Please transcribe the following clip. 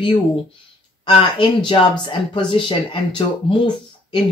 You in jobs and position and to move in.